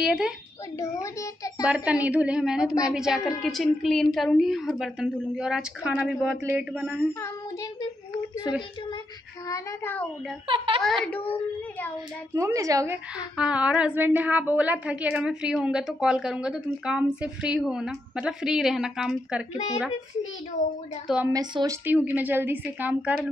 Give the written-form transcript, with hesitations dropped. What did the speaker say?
दिए थे, बर्तन नहीं धुले हैं मैंने, तो मैं अभी जाकर किचन क्लीन करूँगी और बर्तन धुलूँगी। और आज खाना भी बहुत लेट बना है। हाँ, मुझे भी भूख लगी तो मैं खाना खाऊंगा और घूमने जाऊंगा। घूमने जाओगे? हाँ, और हस्बैंड ने हाँ बोला था कि अगर मैं फ्री होऊंगा तो कॉल करूँगा, तो तुम काम से फ्री हो ना, मतलब फ्री रहना काम करके पूरा। तो अब मैं सोचती हूँ कि मैं जल्दी से काम कर लूँ।